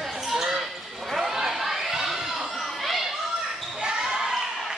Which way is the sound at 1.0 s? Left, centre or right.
Centre.